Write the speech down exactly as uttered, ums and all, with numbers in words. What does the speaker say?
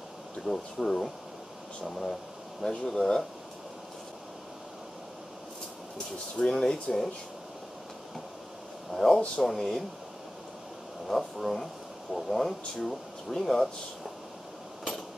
to go through. So I'm gonna measure that, which is three and an eighth inch. I also need enough room for one, two, three nuts.